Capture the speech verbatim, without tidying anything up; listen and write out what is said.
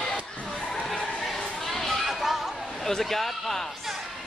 It was a guard pass.